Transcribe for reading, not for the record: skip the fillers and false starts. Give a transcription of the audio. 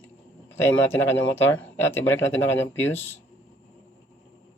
Patayin natin ang kanyang motor at ibalik natin ang kanyang fuse.